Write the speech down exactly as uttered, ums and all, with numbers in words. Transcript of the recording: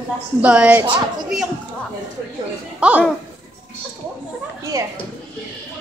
But Look at the old clock. Oh. Here.